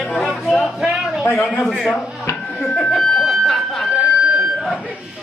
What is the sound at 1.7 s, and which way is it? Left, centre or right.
Speech, centre.